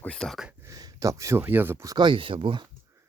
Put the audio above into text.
Ось так. Так, все, я запускаюся, бо.